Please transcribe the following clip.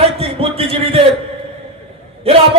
সাহিত্যিক বুদ্ধিজীবীদের এরা।